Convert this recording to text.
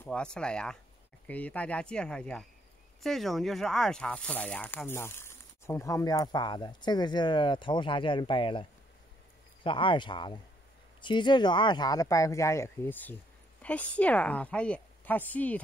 我刺老芽，给大家介绍一下，这种就是二茬刺老芽，看到没？从旁边发的，这个是头茬叫人掰了，是二茬的。其实这种二茬的掰回家也可以吃。太细了。啊，它细。